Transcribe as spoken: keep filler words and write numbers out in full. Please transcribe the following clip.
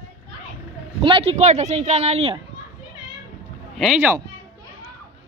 Como é que corta sem entrar na linha? Hein, João?